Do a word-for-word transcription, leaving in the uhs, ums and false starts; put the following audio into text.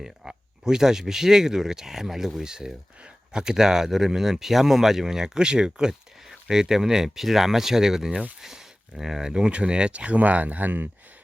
아, 보시다시피 시래기도 이렇게 잘 마르고 있어요. 밖에다 놓으면은 비 한 번 맞으면 그냥 끝이에요, 끝. 그렇기 때문에 비를 안 맞춰야 되거든요. 에, 농촌에 자그마한 한